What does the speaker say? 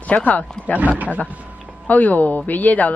小口，小口，小口。哦呦，别噎到了。